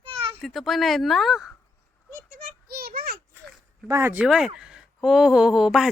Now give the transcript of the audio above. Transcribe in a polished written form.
तिथं पण आहेत ना भाजी वय. हो हो हो, भाजी.